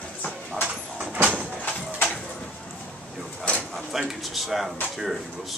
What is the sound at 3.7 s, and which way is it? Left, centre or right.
Speech, centre.